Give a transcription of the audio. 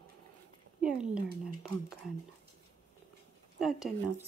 You're learning, Pumpkin. That did not.